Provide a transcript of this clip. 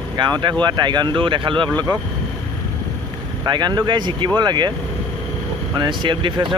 গাঁৱতে হোৱা টাইকোৱাণ্ডো দেখালোঁ আপোনালোকক। টাইকোৱাণ্ডো গাইজ শিকিব লাগে, মানে চেল্ফ ডিফেন্সৰ।